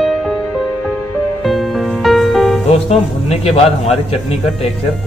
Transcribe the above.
दोस्तों, भुनने के बाद हमारी चटनी का टेक्सचर।